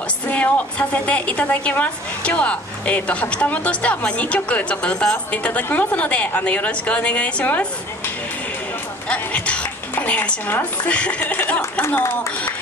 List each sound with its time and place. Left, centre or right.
0.3 s a woman's voice: centre
9.1 s a woman's voice: centre